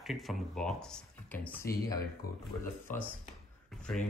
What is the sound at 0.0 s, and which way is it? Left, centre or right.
Speech, centre.